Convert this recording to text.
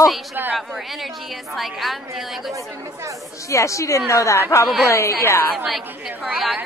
You should have brought more energy. It's like I'm dealing with some. Yeah, she didn't know that probably. Yeah. And like the choreography.